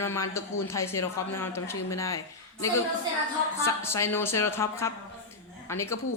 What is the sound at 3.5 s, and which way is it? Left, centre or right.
Speech, centre.